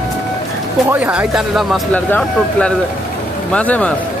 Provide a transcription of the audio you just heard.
কয় হাই, তাত এটা মাছ পেলাই দিছে আৰু ত'ত পেলাই দিছে, মাছে মাছ।